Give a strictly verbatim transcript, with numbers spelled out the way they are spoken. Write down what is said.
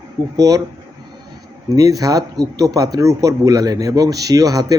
উপর নিজ হাত উক্ত পাত্রের উপর বুলালেন এবং স্বীয় হাতের।